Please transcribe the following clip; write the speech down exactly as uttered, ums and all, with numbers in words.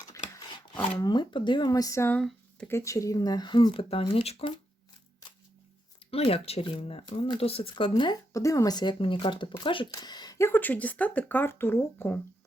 Ми подивимося таке чарівне питаннячко. Ну, як чарівне? Воно досить складне. Подивимося, як мені карти покажуть. Я хочу дістати карту року.